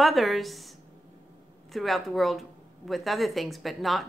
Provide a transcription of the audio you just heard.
Others throughout the world with other things, but not